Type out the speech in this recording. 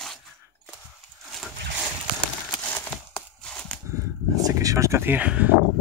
Let's take a shortcut here.